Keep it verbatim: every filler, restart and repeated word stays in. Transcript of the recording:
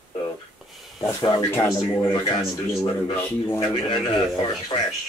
So That's why I was kind of more trying to get whatever she wanted. And, we, and uh, as far as trash.